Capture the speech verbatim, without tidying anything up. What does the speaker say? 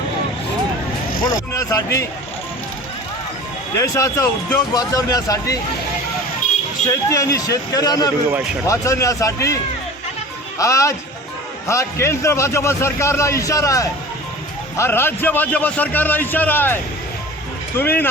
वाचवण्यासाठी, देशाचा उद्योग वाचवण्यासाठी, शेती आणि शेतकऱ्यांना वाचवण्यासाठी आज हा केंद्र भाजप सरकारला इशारा आहे, हा राज्य भाजप सरकारला इशारा आहे. तुम्ही.